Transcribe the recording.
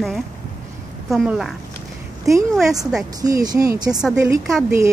Né? Vamos lá. Tenho essa daqui, gente, essa delicadeza.